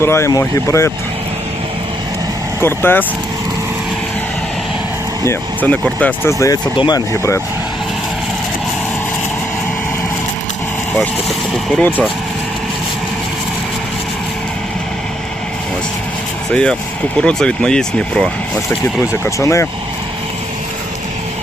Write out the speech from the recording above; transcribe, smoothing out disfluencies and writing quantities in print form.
Збираємо гібрид Кортес. Ні, це не Кортес, це, здається, Домен гібрид. Бачите, така кукурудза. Ось. Це є кукурудза від Маїс Дніпро. Ось такі, друзі, качани.